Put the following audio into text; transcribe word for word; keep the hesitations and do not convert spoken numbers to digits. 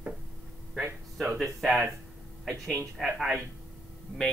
Right? So this says I change, I make.